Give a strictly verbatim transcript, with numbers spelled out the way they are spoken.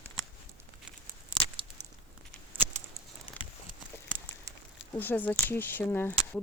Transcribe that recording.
Уже зачищене.